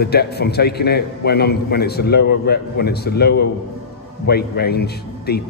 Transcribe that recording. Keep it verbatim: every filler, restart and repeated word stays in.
The depth I'm taking it, when I'm when it's a lower rep, when it's a lower weight range, deep.